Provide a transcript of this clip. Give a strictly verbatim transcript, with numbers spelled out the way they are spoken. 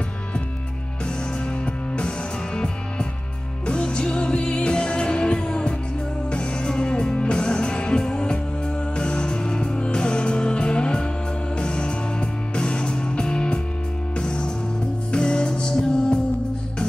Would you be an outlaw for my love? If it's no.